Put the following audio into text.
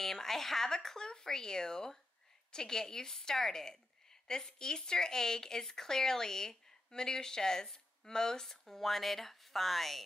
I have a clue for you to get you started. This Easter egg is clearly Marucha's most wanted find.